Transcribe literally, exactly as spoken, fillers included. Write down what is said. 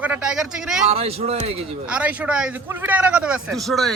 Tiger চিংড়ি আড়াইশো টাকা কেজি ভাই। আড়াইশো টাকা কেজি। কুলফি ট্যাংরা কত পাচ্ছেন? দুশো টাকা।